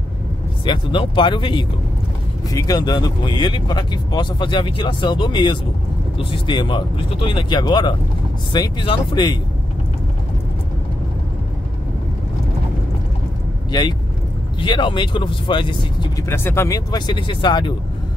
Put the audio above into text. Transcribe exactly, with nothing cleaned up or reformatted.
Certo? Não pare o veículo. Fica andando com ele para que possa fazer a ventilação do mesmo, do sistema. Por isso que eu tô indo aqui agora, ó, sem pisar no freio. E aí, geralmente, quando você faz esse tipo de pré-assentamento, vai ser necessário